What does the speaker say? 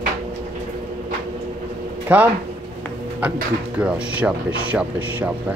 Come. A good girl, Shelby, Shelby, Shelby.